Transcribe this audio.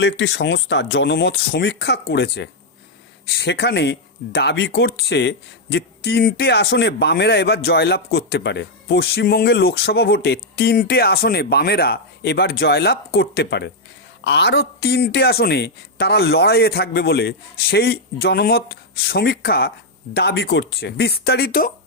একটি সংস্থা জনমত সমীক্ষা করেছে, সেখানে দাবি করছে যে তিনটে আসনে বামেরা এবার জয়লাভ করতে পারে। পশ্চিমবঙ্গের লোকসভা ভোটে তিনটে আসনে বামেরা এবার জয়লাভ করতে পারে, আরও তিনটে আসনে তারা লড়াইয়ে থাকবে বলে সেই জনমত সমীক্ষা দাবি করছে। বিস্তারিত।